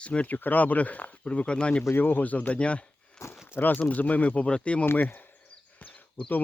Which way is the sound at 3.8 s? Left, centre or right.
Left.